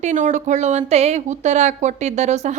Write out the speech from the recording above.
ನೋಡಿಕೊಳ್ಳುವಂತೆ ಉತ್ತರ ಕೊಟ್ಟಿದ್ದರೂ ಸಹ.